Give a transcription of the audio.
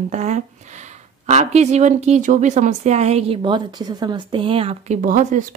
है। आपके जीवन की जो भी समस्या है ये बहुत अच्छे से समझते हैं, आपकी बहुत।